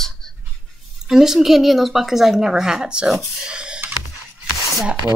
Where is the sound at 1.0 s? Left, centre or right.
Centre.